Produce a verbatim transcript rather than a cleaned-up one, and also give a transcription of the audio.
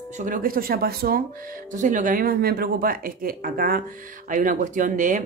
Yo creo que esto ya pasó. Entonces lo que a mí más me preocupa es que acá hay una cuestión de